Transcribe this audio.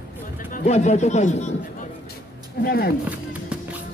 Good for 2 points. 7.